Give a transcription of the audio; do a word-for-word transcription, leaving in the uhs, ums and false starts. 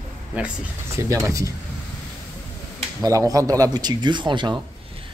Merci, c'est bien ma fille. Voilà, on rentre dans la boutique du frangin.